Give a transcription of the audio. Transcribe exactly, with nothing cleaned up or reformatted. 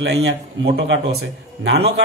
એટલે અહીંયા મોટો કાંટો હશે, નાનો કાંટો.